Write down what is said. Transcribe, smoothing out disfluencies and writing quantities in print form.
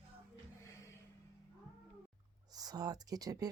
Saat gece 1.